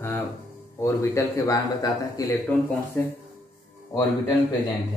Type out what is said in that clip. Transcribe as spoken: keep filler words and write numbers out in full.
Orbital के बारे में बताता है कि इलेक्ट्रॉन कौन से ऑर्बिटल में प्रेजेंट है।